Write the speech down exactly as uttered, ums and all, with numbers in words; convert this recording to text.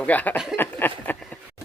Bwa.